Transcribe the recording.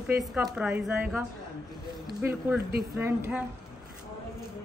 रुपये इसका प्राइस आएगा, बिल्कुल डिफरेंट है।